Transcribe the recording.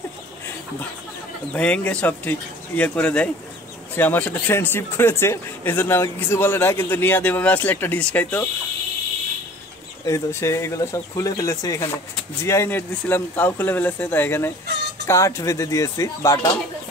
ভেঙে সব ঠিক ইয়ে করে দেয়। সে আমার সাথে ফ্রেন্ডশিপ করেছে, এজন্য আমাকে কিছু বলে না, কিন্তু নিয়াদ এভাবে আসলে একটা ডিশ খাইতো। এই তো সে এগুলো সব খুলে ফেলেছে। এখানে জিআই নেট দিছিলাম, তাও খুলে ফেলেছে। তাই এখানে কাঠ বেঁধে দিয়েছি, বাটাম।